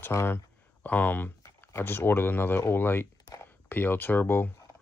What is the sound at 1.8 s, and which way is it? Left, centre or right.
Speech, left.